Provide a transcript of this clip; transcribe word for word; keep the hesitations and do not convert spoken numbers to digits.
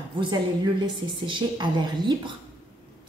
Vous allez le laisser sécher à l'air libre.